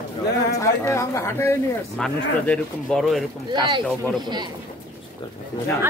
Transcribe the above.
মানুষটা যেরকম বড় এরকম কাজটাও বড় করে ফেলবে। না।